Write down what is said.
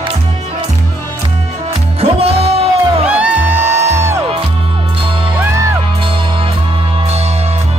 Come on!